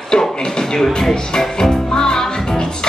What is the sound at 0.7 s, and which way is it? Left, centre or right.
Music, centre.